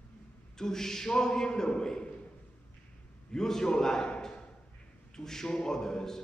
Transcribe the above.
To show him the way. Use your light to show others.